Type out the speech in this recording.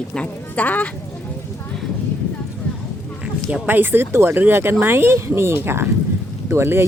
นะจ๊ะ เดี๋ยวไปซื้อตั๋วเรือกันไหมนี่ค่ะ ตั๋วเรือ